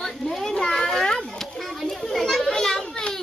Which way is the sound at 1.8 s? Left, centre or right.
Centre.